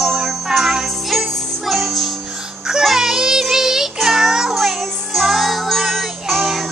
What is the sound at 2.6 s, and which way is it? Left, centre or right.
Music, centre.